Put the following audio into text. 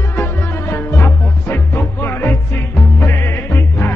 A po při kukurici.